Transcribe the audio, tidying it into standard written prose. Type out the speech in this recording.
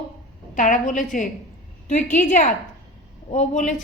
তারা বলেছে, তুই কি জাত? ও বলেছে।